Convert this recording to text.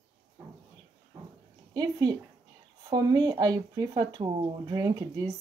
For me, I prefer to drink this.